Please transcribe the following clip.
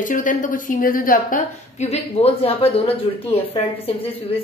होता है ना, तो कुछ फीमेल्स में जो आपका प्यूबिक बोन्स यहाँ पर दोनों जुड़ती हैं, front symphysis pubis.